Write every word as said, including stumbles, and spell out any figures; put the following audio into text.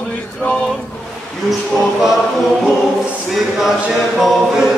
Już po dwa tłumów słychać Jehowy.